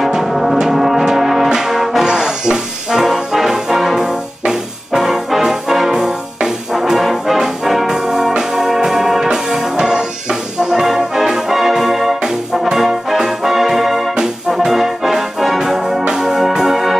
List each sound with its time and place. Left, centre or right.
0.1 s music: centre
2.0 s brass instrument: centre
8.4 s music: centre
12.2 s brass instrument: centre
12.7 s brass instrument: centre
14.5 s music: centre